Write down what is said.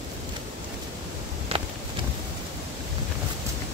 (no speech)